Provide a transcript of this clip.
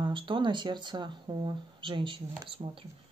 Что на сердце у женщины? Смотрим.